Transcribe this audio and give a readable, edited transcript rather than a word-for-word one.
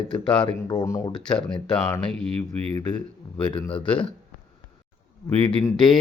Tarring റോഡിനോട് ചേർന്നിട്ടാണ് ഈ വീട് വരുന്നത്. വീടിന്റെ